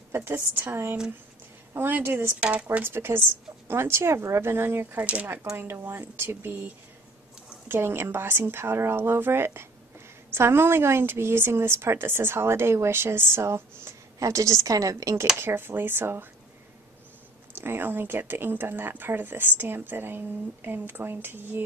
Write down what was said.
But this time, I want to do this backwards because once you have ribbon on your card, you're not going to want to be getting embossing powder all over it. So I'm only going to be using this part that says Holiday Wishes, so I have to just kind of ink it carefully so I only get the ink on that part of the stamp that I am going to use.